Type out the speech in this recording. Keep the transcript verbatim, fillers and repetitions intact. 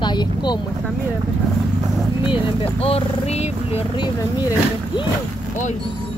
Calles, cómo está, miren, ve. Miren, ve, horrible, horrible, miren, ve. Hoy.